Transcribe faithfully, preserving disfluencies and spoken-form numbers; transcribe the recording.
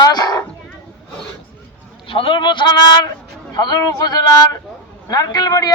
সদর থানার সদর উপজেলার নারকেলবাড়িয়া।